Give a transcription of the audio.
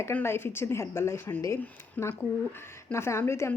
Second life ఇచ్చింది herbal life అండి. నాకు నా ఫ్యామిలీతో.